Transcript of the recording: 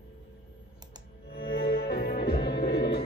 (no speech)